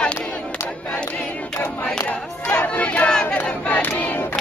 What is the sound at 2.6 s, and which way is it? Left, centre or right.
Crowd, left.